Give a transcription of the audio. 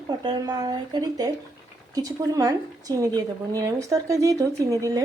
পটল মালাইকারিতে কিছু পরিমাণ চিনি দিয়ে দেবো। নিরামিষ তরকারি যেহেতু চিনি দিলে।